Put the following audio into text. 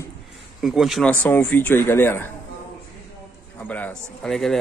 Com continuação ao vídeo aí, galera. Um abraço. Fala aí, galera.